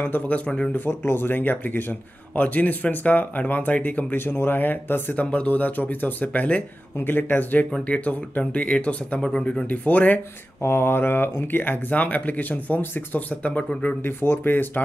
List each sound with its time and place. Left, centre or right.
0.3 s speech: left
0.7 s speech: left
5.1 s speech: left
7.0 s speech: left
10.6 s speech: left
14.0 s speech: left